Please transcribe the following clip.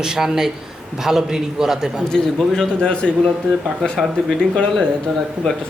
সার নেই, ভালো ব্রিডিং করাতে পারবে। জি জি, ভবিষ্যতে দেখা যাচ্ছে এগুলোতে পাকড়া সার দিয়ে ব্রিডিং করালে এটা খুব একটা।